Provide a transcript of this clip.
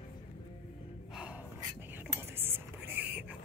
Oh man, oh, this is so pretty.